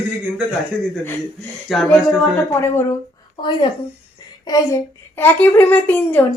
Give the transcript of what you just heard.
কিন্তু কাছে দিতে দিয়ে চার পাঁচটা লেবুর মাঠটা পরে করবো। ওই দেখো, এই যে একই ফ্রেমে তিনজন।